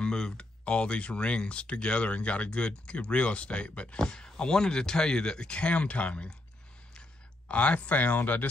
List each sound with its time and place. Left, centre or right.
0.0 s speech: left